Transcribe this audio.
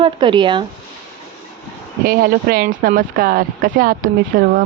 सुरुवात करूया. हे हॅलो फ्रेंड्स, नमस्कार. कसे आहात तुम्ही सर्व?